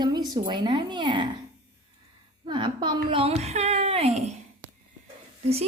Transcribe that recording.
จะไม่สวยนะเนี่ย หมาปอมร้องไห้ ดูสิ。